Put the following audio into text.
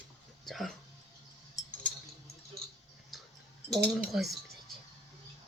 자, 먹어보도록 하겠습니다. 이제.